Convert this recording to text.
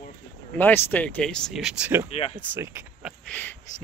Nice staircase here too. Yeah. It's like it's